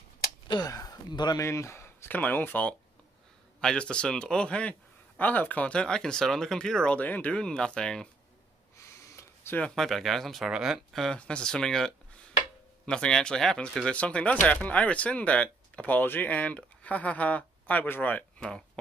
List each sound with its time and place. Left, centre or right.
0.7 s speech: left
1.4 s speech: left
2.0 s speech: left
3.6 s speech: centre
7.0 s speech: left
7.3 s speech: centre
8.7 s a sound: left
9.8 s speech: centre
11.1 s speech: centre